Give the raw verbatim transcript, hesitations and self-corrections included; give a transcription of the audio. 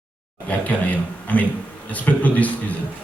ವ್ಯಾಖ್ಯಾನ ಏನು? I mean, respect to this teaser.